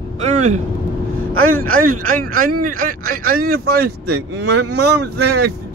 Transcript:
I need a Fire Stick. My mom said.